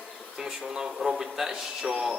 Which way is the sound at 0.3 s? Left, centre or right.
Centre.